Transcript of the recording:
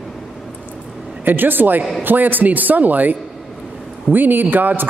And just like plants need sunlight, we need God's